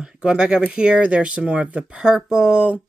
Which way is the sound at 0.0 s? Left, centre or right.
Centre.